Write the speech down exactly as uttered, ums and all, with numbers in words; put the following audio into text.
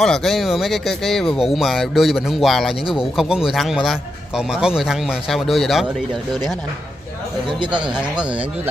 Là cái mấy cái cái, cái vụ mà đưa về Bình Hưng Hòa là những cái vụ không có người thân mà ta, còn mà có người thân mà sao mà đưa về đó? Đưa đi đưa, đưa đi hết anh. Chứ có người thân không có người thân.